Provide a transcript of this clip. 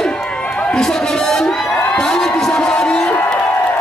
कृष्ण कँडेल, ताली कृष्णको लागि।